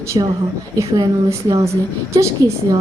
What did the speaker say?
Нічого, і хлинули сльози, тяжкі сльози.